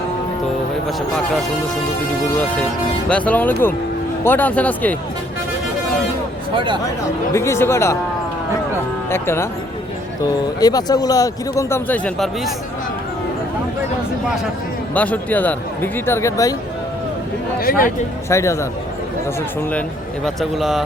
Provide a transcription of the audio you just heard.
তো এই পাশে পাকড়া সুন্দর সুন্দর দুটি গরু আছে। ভাই আসসালামু আলাইকুম, কয়টা আনছেন আজকে? বিক্রি হয়েছে কয়টা? একটা না? তো এই বাচ্চাগুলা কিরকম দাম চাইছেন পার পিস? 62,000। বিক্রি টার্গেট ভাই? 60,000। দর্শক শুনলেন, এই বাচ্চাগুলা।